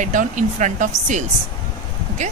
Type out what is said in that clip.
Down in front of sales. Okay.